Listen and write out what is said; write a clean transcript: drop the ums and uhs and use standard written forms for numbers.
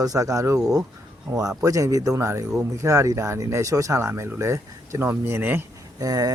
ဆာကာတို့ကိုဟိုဟာပွဲချိန်ပြည့်သုံးတာတွေကိုမီကယ်အာတီတာအနေနဲ့ လျှော့ချလာမယ်လို့လည်းကျွန်တော်မြင်တယ်။